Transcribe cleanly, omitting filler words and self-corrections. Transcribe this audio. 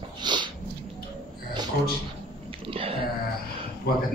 Coach,